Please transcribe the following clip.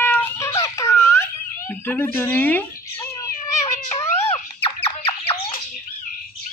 Bittu बिट्टूरी।